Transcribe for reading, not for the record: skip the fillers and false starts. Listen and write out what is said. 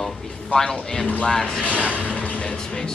The final and last chapter in Dead Space.